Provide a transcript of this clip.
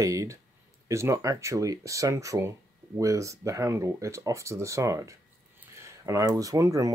Is not actually central with the handle, it's off to the side. And I was wondering